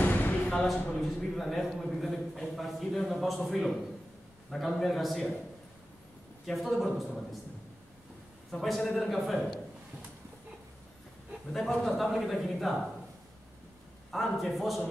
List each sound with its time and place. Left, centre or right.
0.0 s a sound: left
0.7 s a man's voice: centre
6.4 s a man's voice: centre
8.5 s a man's voice: centre
11.5 s a man's voice: centre
14.1 s a man's voice: centre